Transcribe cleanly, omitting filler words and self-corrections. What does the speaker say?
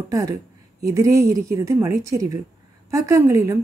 கோட்டாறு. எதிரே இருக்கிறது மலைச்சரிவு. பக்கங்களிலும்.